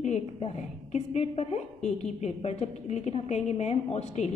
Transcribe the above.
Plate पर है। किस प्लेट पर है? एक ही प्लेट पर। जब लेकिन आप कहेंगे मैम ऑस्ट्रेलिया।